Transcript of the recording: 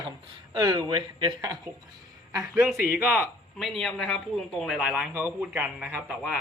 เออเว้ย S56 อ่ะเรื่องสีก็ไม่เนียบนะครับ พูดตรงๆหลายๆร้านเขาก็พูดกันนะครับ แต่ว่า